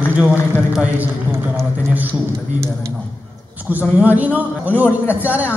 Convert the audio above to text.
I giovani per i paesi, appunto, no, da tenere su, da vivere, no? Scusami Marino, volevo ringraziare.